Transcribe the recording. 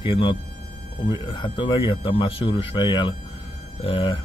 Én hát megértem már szőrös fejjel.